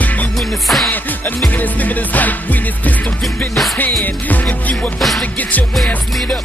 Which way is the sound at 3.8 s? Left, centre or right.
Left.